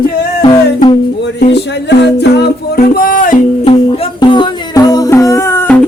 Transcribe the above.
বরিশালা জাফর ভাই গাবতলির।